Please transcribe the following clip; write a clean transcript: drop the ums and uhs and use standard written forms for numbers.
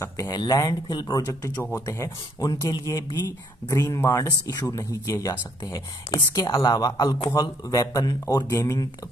सकते हैं। Land fill project जो होते हैं उनके लिए भी green bonds issue नहीं किए जा सकते हैं। इसके अलावा अल्कोहल, वेपन और गेमिंग।